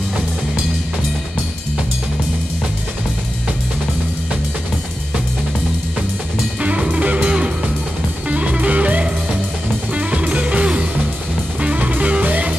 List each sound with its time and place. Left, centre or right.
6.9 s music: right